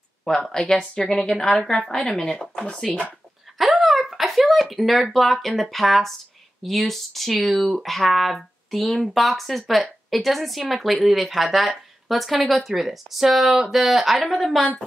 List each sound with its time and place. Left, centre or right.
0.5 s a woman's voice: centre
3.5 s a sound: centre
5.6 s speech: centre